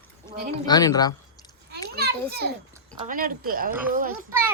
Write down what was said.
അങ്ങനെയുണ്ടാ? അവനെടുക്ക്. അവ.